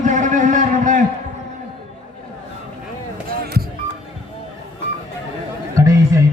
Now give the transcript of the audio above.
உடனே உள்ள வரணும்னே. கடைசி.